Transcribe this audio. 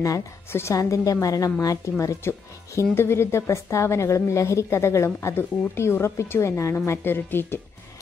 എന്നാൽ സുശാന്തിന്റെ മരണം മാറ്റിമറിച്ചു. ഹിന്ദുവിരുദ്ധ പ്രസ്താവനകളും ലഹരിക്കഥകളും അത് ഊട്ടിയുറപ്പിച്ചു എന്നാണ് മറ്റൊരു ട്വീറ്റ്.